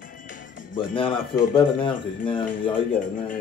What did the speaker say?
But now I feel better now because now y'all, you got now.